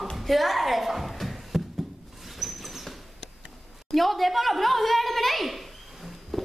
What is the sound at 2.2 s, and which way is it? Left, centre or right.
Rodents, centre.